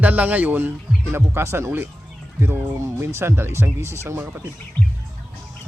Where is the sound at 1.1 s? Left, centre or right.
Right.